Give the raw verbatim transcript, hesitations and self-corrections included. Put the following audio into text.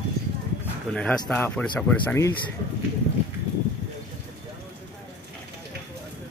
Con el hashtag Fuerza Fuerza Nils.